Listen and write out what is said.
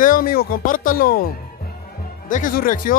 Amigo, compártalo. Deje su reacción.